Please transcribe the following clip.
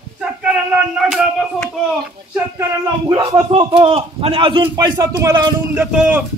शेतकऱ्यांना नागडा बसवतो, शेतकऱ्यांना उघडा बसवतो आणि अजून पैसा तुम्हाला आणून देतो.